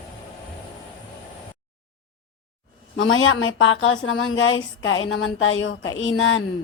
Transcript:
Mamaya may pakals naman guys. Kain naman tayo. Kainan.